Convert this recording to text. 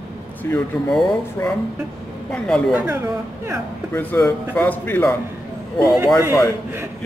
See you tomorrow from Bangalore. Bangalore, yeah. With a fast WLAN or Wi-Fi.